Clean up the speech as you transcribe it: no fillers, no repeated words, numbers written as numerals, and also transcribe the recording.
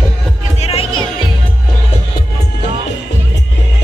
Gendera iki endi?